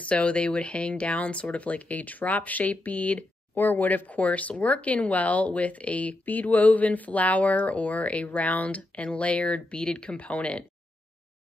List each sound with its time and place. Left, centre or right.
0.0 s speech: left
3.5 s speech: left
4.2 s speech: left